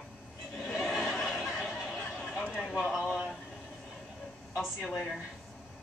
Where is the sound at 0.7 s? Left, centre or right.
Centre.